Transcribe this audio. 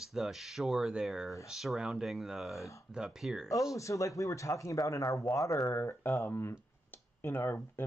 The shore there surrounding the piers. Oh, so like we were talking about in our water, in our